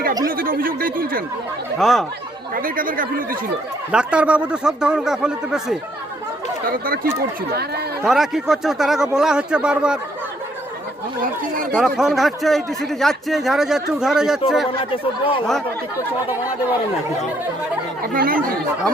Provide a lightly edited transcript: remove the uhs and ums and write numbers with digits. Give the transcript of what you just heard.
গাফিলতির অভিযোগটাই তুলছেন? হ্যাঁ। কাদের কাদের গাফিলতি ছিল? ডাক্তারবাবু তো সব ধরনের গাফলতি বেশি। তারা তারা কি করছিল? তারা কি করছে, তারাকে বলা হচ্ছে বারবার, তারা ফোন ঘাটছে, এইটি সেটি যাচ্ছে, ঝাড়ে যাচ্ছে, উধারে যাচ্ছে। হ্যাঁ? আপনার নাম কি?